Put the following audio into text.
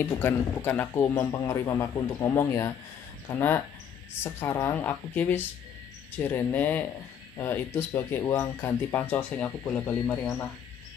Bukan aku mempengaruhi mamaku untuk ngomong ya, karena sekarang aku ki wis jerene itu sebagai uang ganti pansos yang aku bola-bali maring anak.